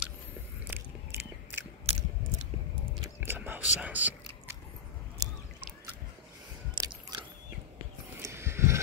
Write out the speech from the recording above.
Some mouth sounds.